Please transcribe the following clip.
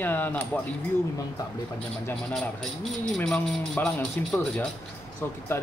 Nak buat review memang tak boleh panjang-panjang mana lah. Pasal ini memang barang yang simple saja. So kita